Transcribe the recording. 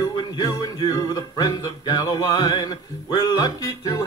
And you and you, the friends of Gallowine. We're lucky to